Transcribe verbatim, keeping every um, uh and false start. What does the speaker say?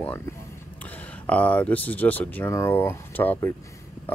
One. Uh, this is just a general topic.